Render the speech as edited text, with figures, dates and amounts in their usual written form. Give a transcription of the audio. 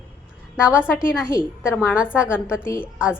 नावासाठी नाही तर मानाचा गणपती आज.